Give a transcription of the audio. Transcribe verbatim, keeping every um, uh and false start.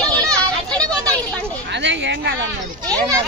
అట్లనే పోతుంది బండి. అదే ఏం కాదన్నాడు. ఏం కాదు.